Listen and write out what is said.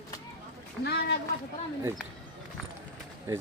এই।